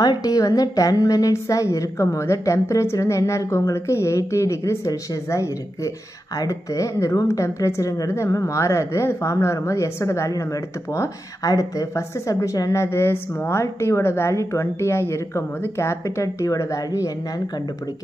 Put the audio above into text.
D வந்து 10 மினிட்ஸாக இருக்கும் போது டெம்பரேச்சர் வந்து என்ன இருக்குது உங்களுக்கு? 80 டிகிரி செல்சியஸாக இருக்குது. அடுத்து இந்த ரூம் டெம்பரேச்சருங்கிறது நம்ம மாறாது. அது ஃபார்முலா வரும்போது எஸ்ஸோட வேல்யூ நம்ம எடுத்துப்போம். அடுத்து ஃபஸ்ட்டு சப்டிவிஷன் என்னது? ஸ்மால் டீயோட வேல்யூ 20ஆக இருக்கும் போது கேபிட்டல் டீயோட வேல்யூ என்னன்னு கண்டுபிடிக்க.